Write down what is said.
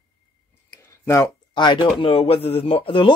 Now, I don't know whether they look